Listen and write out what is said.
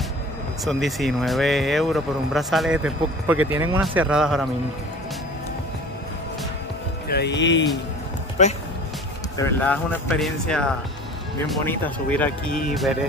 Son 19 euros por un brazalete, porque tienen unas cerradas ahora mismo. Y ahí, pues, de verdad es una experiencia bien bonita subir aquí, ver.